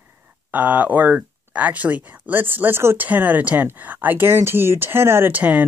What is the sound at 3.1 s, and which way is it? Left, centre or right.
Speech, right.